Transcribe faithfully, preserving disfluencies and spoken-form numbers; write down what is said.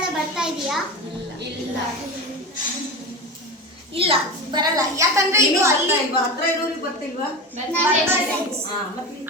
ಬರ್ತಾ ಇದೆಯಾ? ಇಲ್ಲ, ಬರಲ್ಲ. ಯಾಕಂದ್ರೆ ಇದು ಅಲ್ಲಿ ಇಲ್ವಾ? ಹತ್ರ ಇರೋರಿಗೆ ಬರ್ತಿಲ್ವಾ? ಹಾ, ಮತ್ತೆ.